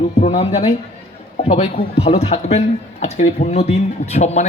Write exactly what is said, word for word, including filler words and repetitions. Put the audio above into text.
প্রণাম জানাই। সবাই খুব ভালো থাকবেন। আজকের এই পুণ্য দিন, উৎসব মানে।